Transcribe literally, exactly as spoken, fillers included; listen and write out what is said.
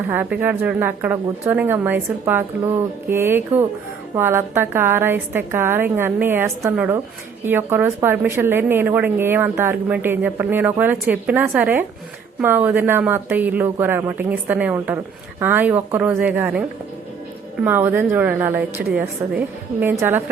Happy card చూడండి, అక్కడ కూర్చొని ఇంకా మైసూర్ పాకులు, కేకు, వాళ్ళత్త కార ఇస్తే కార, ఇంక అన్నీ వేస్తున్నాడు. ఈ ఒక్క రోజు పర్మిషన్ లేని నేను కూడా ఇంకేమంత ఆర్గ్యుమెంట్ ఏం చెప్పాలి. నేను ఒకవేళ చెప్పినా సరే మా వదిన మా అత్త ఇల్లు ఊరుకోరు అనమాట, ఇంక ఇస్తూనే ఉంటారు. ఈ ఒక్క రోజే కానీ. మా వదిన చూడండి అలా హెచ్చడి చేస్తుంది. మేము చాలా.